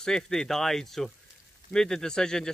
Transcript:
Safety died, so made the decision just